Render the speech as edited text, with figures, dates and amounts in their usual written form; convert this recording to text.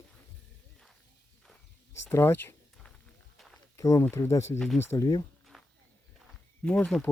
Страдч, кілометрів 10 від міста Львів. Можна.